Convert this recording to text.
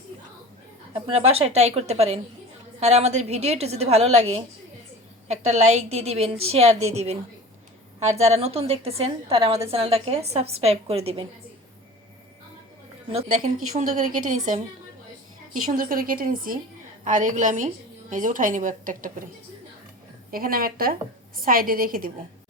আপনারা বাসায় ট্রাই করতে পারেন। আর আমাদের ভিডিওটি যদি ভালো লাগে একটা লাইক দিয়ে দিবেন, শেয়ার দিয়ে দিবেন। আর যারা নতুন দেখতেছেন তারা আমাদের চ্যানেলটাকে সাবস্ক্রাইব করে দিবেন। দেখেন কি সুন্দর করে কেটে নিছি আমি, কি সুন্দর করে কেটে নিছি। আর এগুলো আমি এই যে উঠাই নিব একটা একটা করে। এখানে আমি একটা সাইডে রেখে দিব।